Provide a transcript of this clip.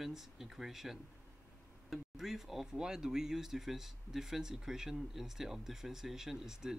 Equation. The brief of why do we use difference equation instead of differentiation is this.